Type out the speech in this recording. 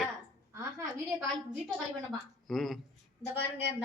ஆஹா, video call, வீட்டை காலி பண்ணமா. இந்த பாருங்க.